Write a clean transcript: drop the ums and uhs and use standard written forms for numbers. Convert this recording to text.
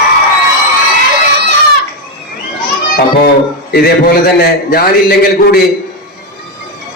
അപ്പോ ഇതേപോലെ തന്നെ ഞാനില്ലെങ്കിൽ കൂടി.